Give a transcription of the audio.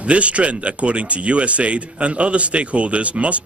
This trend, according to USAID and other stakeholders, must